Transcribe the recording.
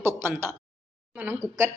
పప్పు అంతా. మనం కుక్కర్.